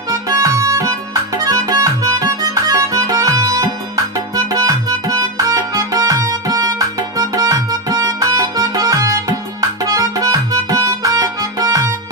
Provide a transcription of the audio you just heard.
(no speech)